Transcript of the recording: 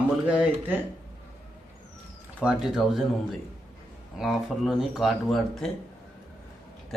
మామూలుగా అయితే 40,000 ఉంది. ఆఫర్లోని కార్డు వాడితే.